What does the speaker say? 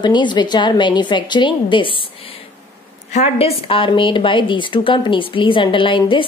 Companies which are manufacturing this. Hard disk are made by these two companies. Please underline this.